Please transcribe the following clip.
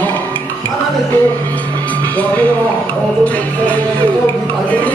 啊，咱的歌，大家吼，